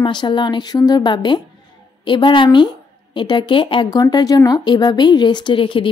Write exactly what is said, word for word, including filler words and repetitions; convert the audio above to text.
মাশাআল্লাহ অনেক সুন্দরভাবে। এবার আমি এটাকে এক ঘন্টার জন্য এভাবেই রেস্টে রেখে দিব।